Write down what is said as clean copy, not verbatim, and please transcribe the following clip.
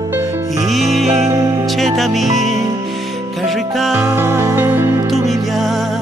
Iñche tami karükantu.